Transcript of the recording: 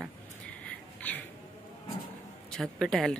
छत पे टहल।